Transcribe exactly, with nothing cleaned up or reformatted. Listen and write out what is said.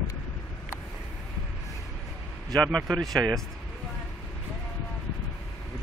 Ziarno, który dzisiaj jest?